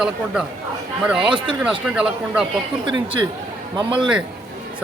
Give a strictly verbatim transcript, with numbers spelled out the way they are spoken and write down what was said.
కలగకుండా, మరి ఆస్తులకు నష్టం కలగకుండా ప్రకృతి నుంచి మమ్మల్ని.